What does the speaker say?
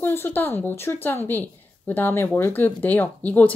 수당, 뭐 출장비, 그 다음에 월급 내역 이거.